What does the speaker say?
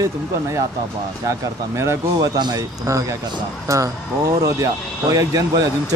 तुमको नहीं आता बा, क्या करता, मेरे को पता नहीं तुमको क्या करता। बोर हो दिया। वो एक जन बोले।